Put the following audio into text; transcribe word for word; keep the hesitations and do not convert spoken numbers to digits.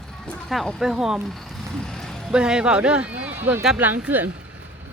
ทางออกไปหอม เบิ่งให้เว้าเด้อเบิ่งกลับหลังขึ้น.